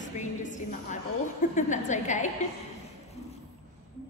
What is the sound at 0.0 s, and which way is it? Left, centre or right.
A woman's voice, left.